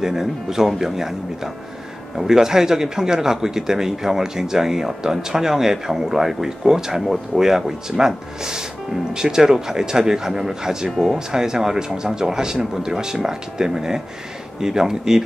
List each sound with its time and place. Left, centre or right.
0.0 s a man's voice: centre